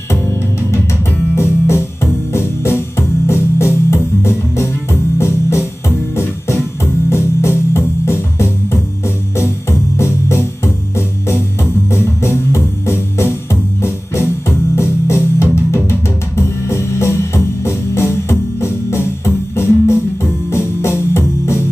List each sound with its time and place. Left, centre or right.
0.1 s music: left